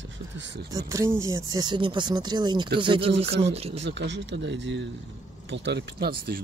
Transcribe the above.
Что ты ссышь? Это трындец. Я сегодня посмотрела, и никто за этим не смотрит. Закажи тогда, иди 1,5-15 тысяч.